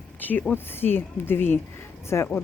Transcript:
Чи оці дві? Це.